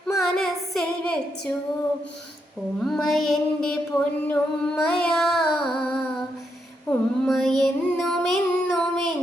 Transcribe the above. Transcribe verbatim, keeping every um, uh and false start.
മനസ്സിൽ വെച്ചു. ഉമ്മ എന്റെ പൊന്നുമ്മയാ, ഉമ്മ എന്നുമെന്നും.